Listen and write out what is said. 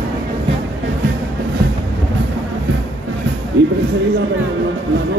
I precedida per la.